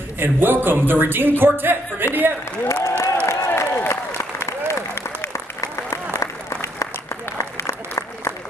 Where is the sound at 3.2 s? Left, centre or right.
Left.